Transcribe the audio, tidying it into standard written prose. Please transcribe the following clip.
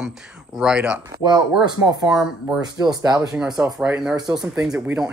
right up. Well, we're a small farm. We're still establishing ourselves, right? And there are still some things that we don't